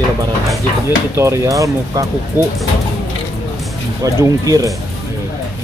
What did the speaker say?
Lebaran haji. Dia tutorial muka kuku, muka jungkir ya.